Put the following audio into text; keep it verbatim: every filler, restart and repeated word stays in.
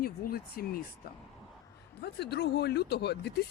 Вулиці міста. двадцять другого лютого.